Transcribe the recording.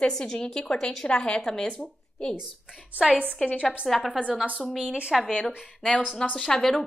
Tecidinho aqui, cortei em tira reta mesmo. E é isso. Só isso que a gente vai precisar para fazer o nosso mini chaveiro, né? O nosso chaveiro.